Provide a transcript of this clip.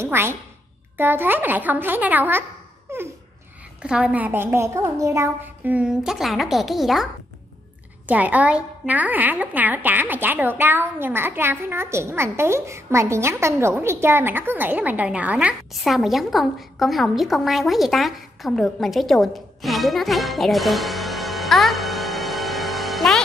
Khoản cơ thế mà lại không thấy nó đâu hết. Thôi mà bạn bè có bao nhiêu đâu. Chắc là nó kẹt cái gì đó. Trời ơi, nó hả, lúc nào nó trả mà trả được đâu. Nhưng mà ít ra phải nói chuyện với mình tí. Mình thì nhắn tin rủ đi chơi mà nó cứ nghĩ là mình đòi nợ nó. Sao mà giống con Hồng với con Mai quá vậy ta? Không được, mình phải chuồn. Hai đứa nó thấy lại đòi tiền. Ơ, Lan.